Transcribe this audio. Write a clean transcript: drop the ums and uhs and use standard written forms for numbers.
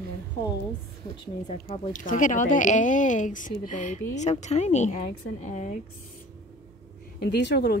And then holes, which means I probably got Look at all the eggs. See the baby? So tiny. And eggs and eggs. And these are little